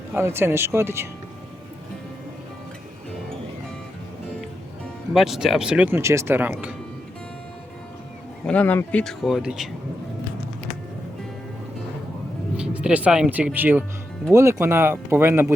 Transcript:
Але це не шкодить. Бачите, абсолютно чиста рамка. Вона нам підходить. Стрясаємо цих бджіл вулик, вона повинна бути.